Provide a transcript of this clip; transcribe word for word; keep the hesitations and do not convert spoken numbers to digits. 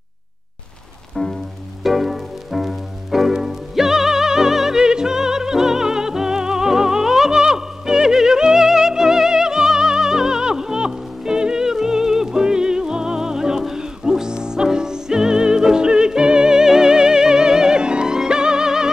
Я вечером дама, пиру была, пиру была я у соседушки. Я.